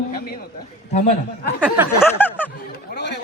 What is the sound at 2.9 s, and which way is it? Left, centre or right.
Chatter, left.